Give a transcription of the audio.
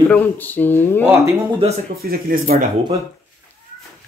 Prontinho. Ó, tem uma mudança que eu fiz aqui nesse guarda-roupa.